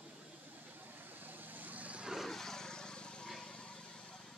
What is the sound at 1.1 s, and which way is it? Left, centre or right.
Vehicle, right.